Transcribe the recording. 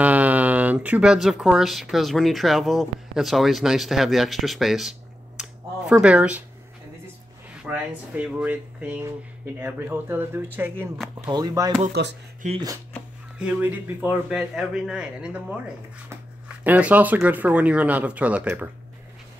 And two beds, of course, because when you travel, it's always nice to have the extra space for bears. And this is Brian's favorite thing in every hotel that we check in, Holy Bible, because he read it before bed every night and in the morning. And it's also good for when you run out of toilet paper.